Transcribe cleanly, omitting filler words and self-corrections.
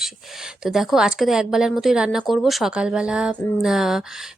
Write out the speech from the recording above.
তো দেখো আজকে তো একবেলার মতোই রান্না করব। সকালবেলা।